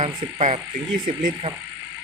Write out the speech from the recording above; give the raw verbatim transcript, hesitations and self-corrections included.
สิบแปดถึงยี่สิบ ลิตรครับ